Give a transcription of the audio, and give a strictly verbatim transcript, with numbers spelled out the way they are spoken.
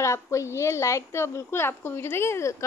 आपको ये लाइक तो बिल्कुल आपको वीडियो देखिए।